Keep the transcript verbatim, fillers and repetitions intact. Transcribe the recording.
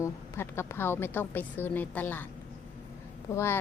ผัดกะเพราไม่ต้องไปซื้อในตลาด เพราะว่า